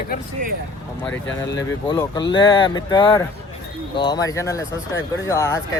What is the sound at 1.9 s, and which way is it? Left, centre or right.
A man's voice, centre.